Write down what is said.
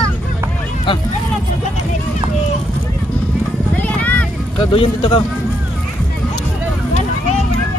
Ah. Ka, duyon dito ka.